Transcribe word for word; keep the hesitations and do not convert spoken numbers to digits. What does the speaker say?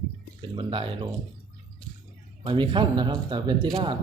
เป็นบันไดลง ไม่มีขั้นนะครับ แต่เป็นที่ราด